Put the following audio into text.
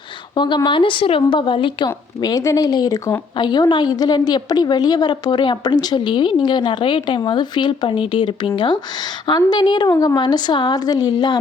உங்கள் மனசு ரொம்ப வலிக்கும், வேதனையில் இருக்கும். ஐயோ நான் இதுலேருந்து எப்படி வெளியே வர போகிறேன் அப்படின்னு சொல்லி நீங்கள் நிறைய டைம் வந்து ஃபீல் பண்ணிகிட்டே இருப்பீங்க. அந்த நேரம் உங்கள் மனசு ஆறுதல் இல்லாமல்.